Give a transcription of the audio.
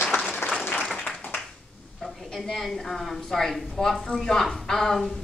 Okay, and then, sorry, Bob threw me off.